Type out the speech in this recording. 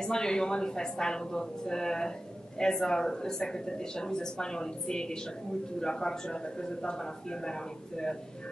Ez nagyon jól manifestálódott, ez az összeköttetés a Luisa Spagnoli cég és a kultúra kapcsolata között abban a filmben, amit